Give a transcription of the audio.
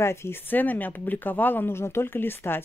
И с ценами опубликовала, нужно только листать.